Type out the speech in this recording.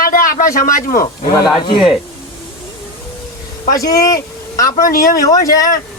દે આપણા સમાજમાં. એ વાત સાચી છે. પછી આપણો નિયમ એવો છે.